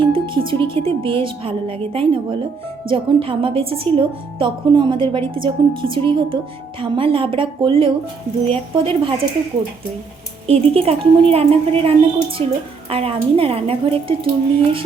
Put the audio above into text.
কিন্তু খিচুড়ি খেতে বেশ ভালো লাগে, তাই না বলো? যখন ঠাম্মা বেঁচে ছিল তখনও আমাদের বাড়িতে যখন খিচুড়ি হতো, ঠাম্মা লাবড়া করলেও দুই এক পদের ভাজা তো করতোই। এদিকে কাকিমণি রান্নাঘরে রান্না করছিল, আর আমি না রান্নাঘরে একটা টুল নিয়ে এসে।